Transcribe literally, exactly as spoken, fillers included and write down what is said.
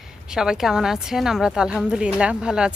সবাই কেমন আছেন? আমরা তো আলহামদুলিল্লাহ ভালো আছি।